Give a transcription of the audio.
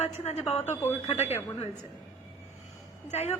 পারছে না যে বাবা তোর পরীক্ষাটা কেমন হয়েছে। যাই হোক।